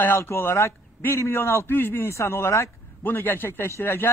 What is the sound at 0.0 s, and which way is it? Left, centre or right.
A man's voice, left.